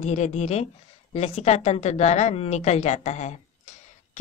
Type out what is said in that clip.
धीरे धीरे लसिका तंत्र द्वारा निकल जाता है।